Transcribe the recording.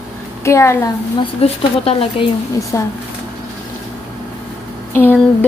Kaya lang, mas gusto ko talaga yung isa. And,